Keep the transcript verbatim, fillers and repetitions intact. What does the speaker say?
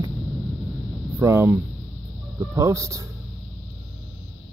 From the post.